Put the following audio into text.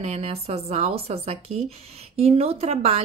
Né, nessas alças aqui, e no trabalho.